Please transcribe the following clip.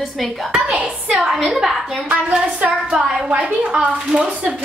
This makeup. Okay, so I'm in the bathroom. I'm gonna start by wiping off most of